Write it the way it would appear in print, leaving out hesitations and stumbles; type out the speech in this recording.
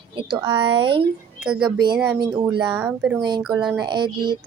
Ito ay kagabi namin ulam, pero ngayon ko lang na-edit.